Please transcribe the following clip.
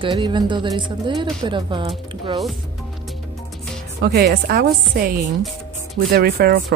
Good, even though there is a little bit of a growth. Okay, as I was saying, with the referral